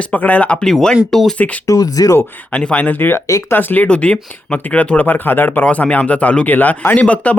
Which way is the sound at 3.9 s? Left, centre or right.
Left.